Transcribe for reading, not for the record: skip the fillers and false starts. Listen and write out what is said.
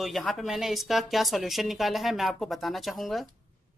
तो यहाँ पे मैंने इसका क्या सॉल्यूशन निकाला है मैं आपको बताना चाहूँगा।